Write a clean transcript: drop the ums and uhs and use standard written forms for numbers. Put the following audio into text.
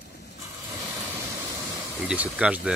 Здесь вот каждая